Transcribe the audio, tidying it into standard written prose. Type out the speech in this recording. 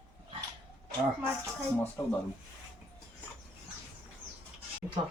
মাছ খাই। মাছটাও দারুণ।